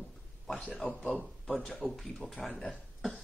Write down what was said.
Watching a bunch of old people trying to.